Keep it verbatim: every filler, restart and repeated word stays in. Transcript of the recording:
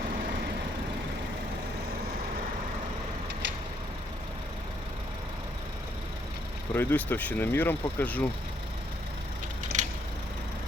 Пройдусь товщиноміром, покажу.